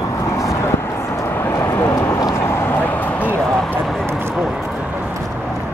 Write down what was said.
These skirts. Like here and then.